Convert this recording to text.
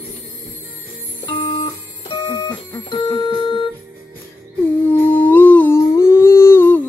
Ooh.